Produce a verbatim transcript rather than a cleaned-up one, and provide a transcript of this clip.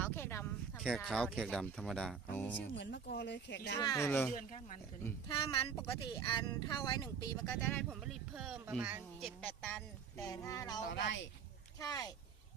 แขกดำธรรมดา แขกขาวแขกดำธรรมดาอ๋อ มีชื่อเหมือนมะกอเลยแขกดำ ใช่ เออเหรอ เดือนข้างมันตัวนี้ ถ้ามันปกติอันถ้าไว้หนึ่งปีมันก็จะได้ผลผลิตเพิ่มประมาณเจ็ดแปดตัน แต่ถ้าเรา ต่อไร่ ใช่